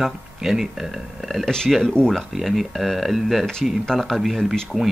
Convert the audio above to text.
يعني الأشياء الأولى يعني التي انطلق بها البيتكوين.